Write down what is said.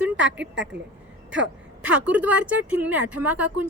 टाकीत टाकले. ठ ठाकूरद्वारच्या ठिंगण्या ठमाकाकूंच्या.